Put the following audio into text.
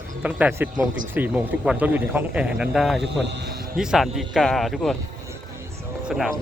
ตั้งแต่ 10 โมงถึง 4 โมงทุกวันก็อยู่ในห้องแอร์นั้นได้ทุกคนนี่ศาลฎีกาทุกคน สนาม